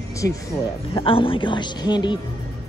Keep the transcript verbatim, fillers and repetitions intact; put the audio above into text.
To flip. Oh my gosh, candy.